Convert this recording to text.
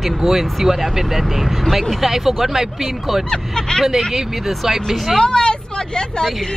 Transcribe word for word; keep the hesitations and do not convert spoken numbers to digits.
Can go and see what happened that day. My, I forgot my PIN code when they gave me the swipe machine. Always forget her.